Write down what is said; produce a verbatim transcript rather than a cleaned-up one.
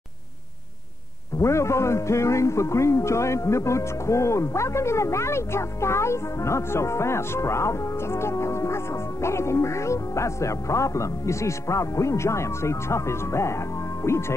We're volunteering for Green Giant Niblets Corn. Welcome to the valley, tough guys. Not so fast, Sprout. Just get those muscles better than mine. That's their problem. You see, Sprout, Green Giants say tough is bad. We take